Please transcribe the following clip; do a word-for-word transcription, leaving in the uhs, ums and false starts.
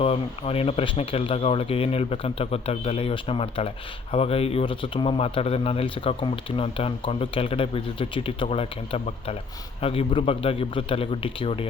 ಅವನೇನೋ ಪ್ರಶ್ನೆ ಕೇಳಿದಾಗ ಅವಳಿಗೆ ಏನು ಹೇಳ್ಬೇಕಂತ ಗೊತ್ತಾಗ್ದಲ್ಲೇ ಯೋಚನೆ ಮಾಡ್ತಾಳೆ. ಆವಾಗ ಇವ್ರ ಹತ್ರ ತುಂಬ ಮಾತಾಡಿದ್ರೆ ನಾನು ಎಲ್ಲಿ ಸಿಕ್ಕಾಕೊಂಡ್ಬಿಡ್ತೀನೋ ಅಂತ ಅಂದ್ಕೊಂಡು ಕೆಳಗಡೆ ಬಿದ್ದಿದ್ದು ಚೀಟಿ ತೊಗೊಳಕ್ಕೆ ಅಂತ ಬಗ್ತಾಳೆ. ಆಗ ಇಬ್ಬರು ಬಗ್ದಾಗ ಇಬ್ಬರು ತಲೆಗೂ ಡಿಕ್ಕಿ ಹೊಡೆಯುತ್ತೆ.